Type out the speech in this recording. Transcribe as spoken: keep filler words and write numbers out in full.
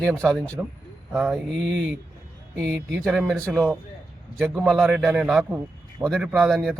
విజయం సాధించడం. ఆ, ఈ ఈ టీచర్ ఎమ్మెల్సీలో జగ్గు మల్లారెడ్డి అనే నాకు మొదటి ప్రాధాన్యత.